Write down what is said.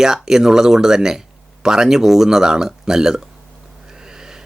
എന്നുള്ളത് കൊണ്ട് തന്നെ പറഞ്ഞു പോകുന്നതാണ് നല്ലത്.